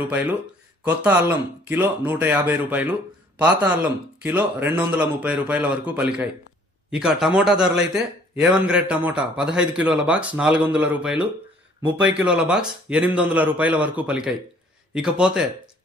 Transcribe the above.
రూపాయలు, కొత్త అల్లం కిలో 150 రూపాయలు, పాత అల్లం కిలో 230 రూపాయల వరకు పలికాయి. ఇక టమోటా ధరలైతే A1 grade tomato 15 కిలోల బాక్స్ 400 రూపాయలు, 30 కిలోల బాక్స్ 800 రూపాయల వరకు పలికాయి. ఇకపోతే